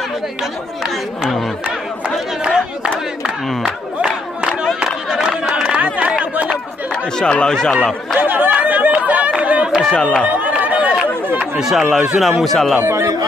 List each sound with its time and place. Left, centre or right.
2.0 s speech: centre
4.7 s crowd: centre
5.9 s a sound: right
7.2 s speech: centre
8.2 s chatter: right
9.4 s a sound: right
9.9 s speech: centre
10.2 s run: right
11.6 s a man's voice: centre
12.8 s speech: right